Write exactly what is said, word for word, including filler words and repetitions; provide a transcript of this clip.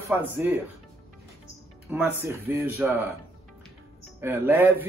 Fazer uma cerveja é, leve.